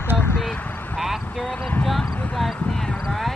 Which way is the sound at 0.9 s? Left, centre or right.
Centre.